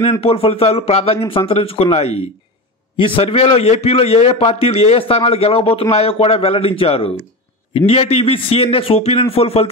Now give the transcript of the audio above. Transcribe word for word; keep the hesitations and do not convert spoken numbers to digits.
Pole ఫలితాలు ప్రాధాన్యం సంతరించుకున్నాయి. ఈ సర్వేలో ఏపీలో ఏ ఏ పార్టీలు ఏ ఏ స్థానాలు గెలవబోతున్నాయో కూడా వెల్లడించారు. India T V C N X opinion poll ఫలితాలు.